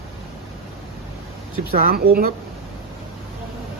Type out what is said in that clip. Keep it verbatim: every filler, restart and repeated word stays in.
สิบสาม โอห์มครับ